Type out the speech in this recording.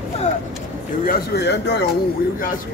Ewiase yɛn dɔ yɛn ho, ewiase.